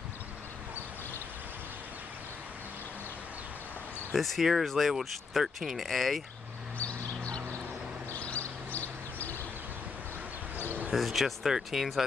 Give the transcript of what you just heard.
This here is labeled 13A. This is just 13, so I